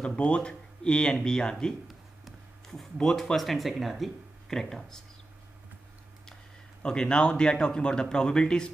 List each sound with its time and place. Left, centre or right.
0.0 s speech: left
6.8 s speech: centre